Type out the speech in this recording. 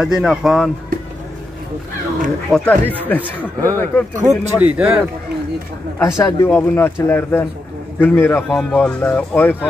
Madinaxon otlar. Ko'pchilikda. Ashaddiy obunachilardan Gulmiraxon borlar, Oyxon.